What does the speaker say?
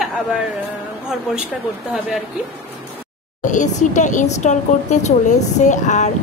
আবার ঘর পরিষ্কার করতে হবে আর কি। এসিটা ইনস্টল করতে চলে এসছে, আর।